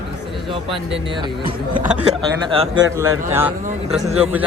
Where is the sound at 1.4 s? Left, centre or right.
Centre.